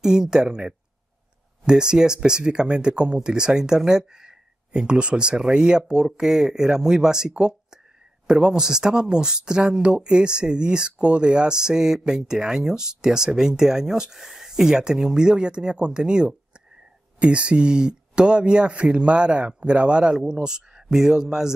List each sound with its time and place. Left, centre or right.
0.0 s speech: centre